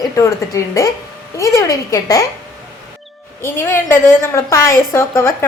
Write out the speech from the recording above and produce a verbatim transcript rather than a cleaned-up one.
ഇട്ട് കൊടുത്തിട്ടുണ്ട്. ഇനി ഇതിവിടെ ഇരിക്കട്ടെ. ഇനി വേണ്ടത് നമ്മൾ പായസമൊക്കെ വെക്കണം.